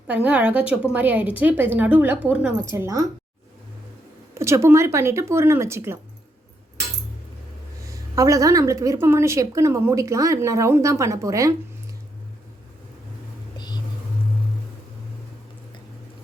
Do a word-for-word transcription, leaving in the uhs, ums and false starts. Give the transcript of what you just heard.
பாருங்கள், அழகாக சொப்பு மாதிரி ஆயிடுச்சு. இப்போ இது நடுவில் பூர்ணம் வச்சிடலாம். இப்போ சொப்பு மாதிரி பண்ணிவிட்டு பூர்ணம் வச்சுக்கலாம். அவ்வளோதான். நம்மளுக்கு விருப்பமான ஷேப்புக்கு நம்ம மூடிக்கலாம். நான் ரவுண்ட் தான் பண்ண போகிறேன்.